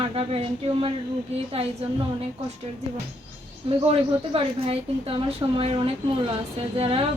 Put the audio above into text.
মাটা ব্রেন টিউমারের রুগী, তাই জন্য অনেক কষ্টের জীবন। আমি গরিব হতে পারি ভাই, কিন্তু আমার সময়ের অনেক মূল্য আছে। যারা